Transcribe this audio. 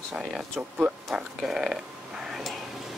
Saya coba pakai ini.